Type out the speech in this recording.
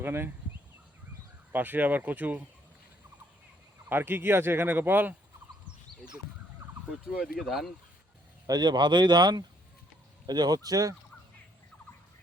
ওখানে পাশে আবার কচু। আর কি কি আছে এখানে গোপাল? এই তো কচু, এদিকে ধান। এই যে ভাদই ধান, এই যে হচ্ছে।